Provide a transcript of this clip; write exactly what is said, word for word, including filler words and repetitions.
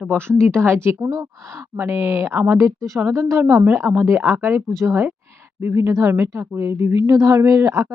বসন দিতে হয় যে কোনো, মানে আমাদের তো সনাতন ধর্ম, আমরা আমাদের আকারে পুজো হয়, বিভিন্ন ধর্মের ঠাকুরের বিভিন্ন ধর্মের আকার।